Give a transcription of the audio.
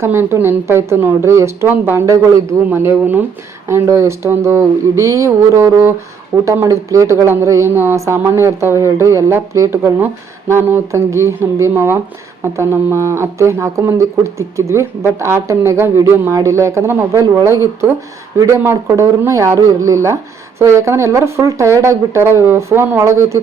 Comment ನೆನಪಾಯ್ತು ನೋಡ್ರಿ. ಎಷ್ಟೊಂದು ಬಾಂಡೆಗಳಿದ್ವು ಮನೆವೂ ಆ್ಯಂಡ್ ಎಷ್ಟೊಂದು ಇಡೀ ಊರವರು ಊಟ ಮಾಡಿದ ಪ್ಲೇಟ್ಗಳಂದ್ರೆ ಏನು ಸಾಮಾನ್ಯ ಇರ್ತಾವೆ ಹೇಳ್ರಿ. ಎಲ್ಲ ಪ್ಲೇಟ್ಗಳನ್ನು ನಾನು, ತಂಗಿ, ನಮ್ಮ ಭೀಮವ್ವ ಮತ್ತು ನಮ್ಮ ಅತ್ತೆ ನಾಲ್ಕು ಮಂದಿ ಕೂಡ ತಿಕ್ಕಿದ್ವಿ. ಬಟ್ ಆ ಟೈಮ್ನಾಗ ವಿಡಿಯೋ ಮಾಡಿಲ್ಲ, ಯಾಕಂದ್ರೆ ಮೊಬೈಲ್ ಒಳಗಿತ್ತು, ವಿಡಿಯೋ ಮಾಡಿಕೊಡೋರು ಯಾರೂ ಇರಲಿಲ್ಲ. ಸೊ ಯಾಕಂದ್ರೆ ಎಲ್ಲರೂ ಫುಲ್ ಟಯರ್ಡ್ ಆಗಿಬಿಟ್ಟಾರ, ಫೋನ್ ಒಳಗೈತಿ.